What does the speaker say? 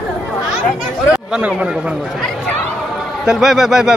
बन गो, बन गो, बन गो। चल, bye bye, bye bye.